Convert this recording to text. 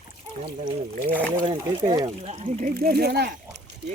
એમ લેવા લેવાની ઠીક એમ.